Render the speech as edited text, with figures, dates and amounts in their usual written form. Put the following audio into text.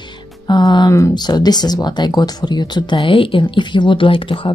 So this is what I got for you today, and if you would like to have